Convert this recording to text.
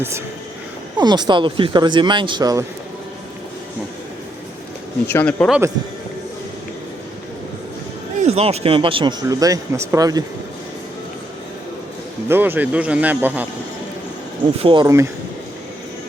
Воно стало в кілька разів менше, але, ну, нічого не поробите. І знову ж таки ми бачимо, що людей насправді дуже і дуже небагато у форумі.